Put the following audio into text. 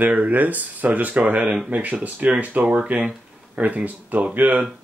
There it is. So just go ahead and make sure the steering's still working. Everything's still good.